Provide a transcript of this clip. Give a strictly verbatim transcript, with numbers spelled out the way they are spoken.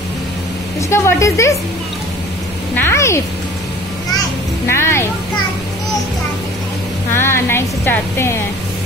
Rishika, what is this? Knife. Knife. हाँ, knife से चाटते हैं।